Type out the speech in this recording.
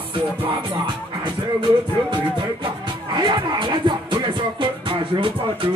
Àṣẹwó tó lè fẹ́ gbà. Ayọ̀nà alájà ó yẹ sọ pé àṣẹ ó pọ̀ tó.